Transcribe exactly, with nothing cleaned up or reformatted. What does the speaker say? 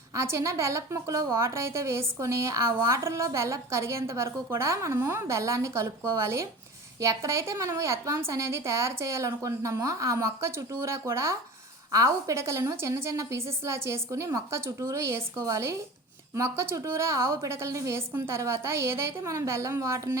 ఆ చిన్న బెల్లపు ముక్కలో వాటర్ అయితే వేసుకొని ఆ వాటర్లో బెల్లం కరిగేంత వరకు కూడా మనము బెల్లాన్ని కలుపుకోవాలి. ఎక్కడైతే మనము ఎర్త్వార్మ్స్ అనేది తయారు చేయాలనుకుంటున్నామో ఆ మొక్క చుట్టూరా కూడా ఆవు పిడకలను చిన్న చిన్న పీసెస్లా చేసుకుని మొక్క చుట్టూరు వేసుకోవాలి. మొక్క చుట్టూరా ఆవు పిడకలని వేసుకున్న తర్వాత ఏదైతే మనం బెల్లం వాటర్ని